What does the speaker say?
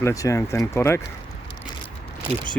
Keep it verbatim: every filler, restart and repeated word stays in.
Wleciałem ten korek i przy